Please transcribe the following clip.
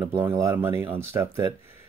Blowing a lot of money on stuff that